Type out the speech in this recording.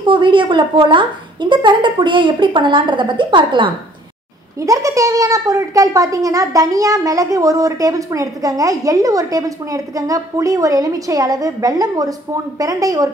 இப்போ வீடியோக்குள்ளே போகலாம். இந்த பிரண்டை பொடியை எப்படி பண்ணலான்றதை பற்றி பார்க்கலாம். இதற்கு தேவையான பொருட்கள் பார்த்தீங்கன்னா தனியா, மிளகு ஒரு டேபிள் ஸ்பூன் எடுத்துக்கோங்க, எள்ளு ஒரு டேபிள் ஸ்பூன் எடுத்துக்கோங்க, புளி ஒரு எலுமிச்சை அளவு, வெல்லம் ஒரு ஸ்பூன், பிரண்டை ஒரு